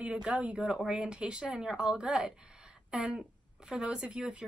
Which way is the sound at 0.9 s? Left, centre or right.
Right.